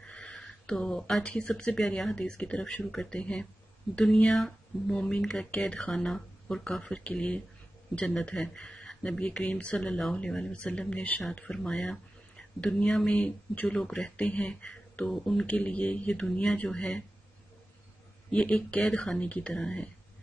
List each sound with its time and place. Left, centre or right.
0.0 s a sound: centre
1.2 s speech: centre
13.1 s speech: left; by 15.4 s centre
15.4 s speech: left
18.3 s speech: centre